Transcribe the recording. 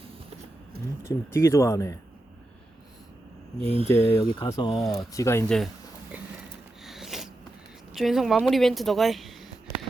지금 되게 좋아하네. 얘 이제 여기 가서 지가 이제 조인성 마무리 멘트 너가 해.